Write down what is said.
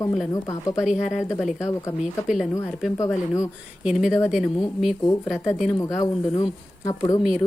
పాప పరిహారార్థ బలిగా ఒక మేకపిల్లను అర్పింపవలెను. 8వ దినము మీకు వ్రత దినముగా ఉండును. అప్పుడు మీరు